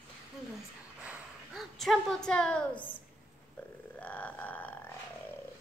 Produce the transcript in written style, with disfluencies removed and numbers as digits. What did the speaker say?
Tremple toes.